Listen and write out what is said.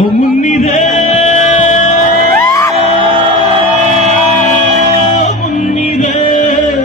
মুন্নি রে, মুন্নি রে।